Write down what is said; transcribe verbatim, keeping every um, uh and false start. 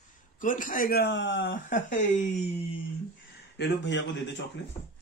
कौन खाएगा? ले लो, भैया को दे दो चॉकलेट।